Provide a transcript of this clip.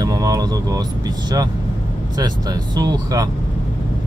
Idemo malo do Gospića. Cesta je suha.